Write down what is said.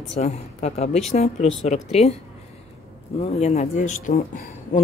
Как обычно, плюс 43. Но я надеюсь, что он